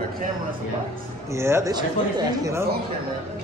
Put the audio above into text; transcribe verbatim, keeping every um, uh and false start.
Camera and some lights. Yeah, they should get that, you know.